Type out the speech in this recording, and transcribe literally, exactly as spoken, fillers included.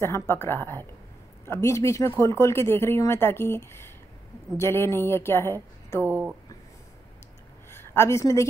तरह पक रहा है। अब बीच बीच में खोल खोल के देख रही हूँ मैं ताकि जले नहीं या क्या है। तो अब इसमें देखिए।